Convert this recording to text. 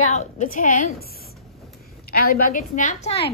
Out the tents. Alibug, it's nap time.